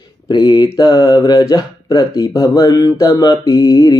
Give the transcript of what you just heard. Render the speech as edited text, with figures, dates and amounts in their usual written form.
પ્રેતવ્રજઃ પ્રતિભવંતમપી.